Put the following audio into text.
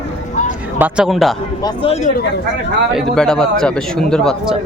বাচ্চা কোনটা? এই যে বেটা বাচ্চা, বেশ সুন্দর বাচ্চা।